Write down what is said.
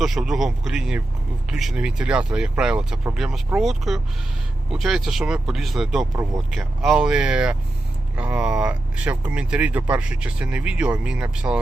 Що в другому поколінні включений вентилятор, як правило, це проблема з проводкою. Получається, що ми полізли до проводки. Але ще в коментарі до першої частини відео мені написала.